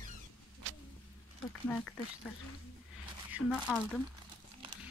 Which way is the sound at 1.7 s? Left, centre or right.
Centre.